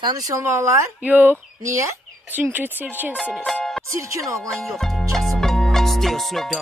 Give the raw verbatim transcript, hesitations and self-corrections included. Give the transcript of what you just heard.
Tanış olmaq olar? Yox. Niyə? Çünki çirkinsiniz. Çirkin oğlan yoxdur, kasıb oğlan. Still Snoop Dogg.